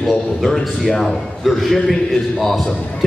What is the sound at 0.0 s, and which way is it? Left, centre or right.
A man's voice, centre.